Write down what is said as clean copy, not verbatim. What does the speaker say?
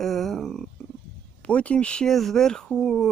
Потім ще зверху.